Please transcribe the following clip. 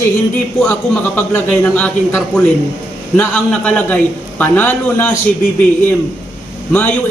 Hindi po ako makapaglagay ng aking tarpaulin na ang nakalagay, panalo na si BBM. Mayo.